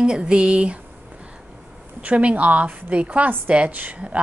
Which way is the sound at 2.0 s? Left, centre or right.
Right.